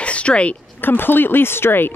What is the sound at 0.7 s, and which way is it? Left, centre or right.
Speech, left.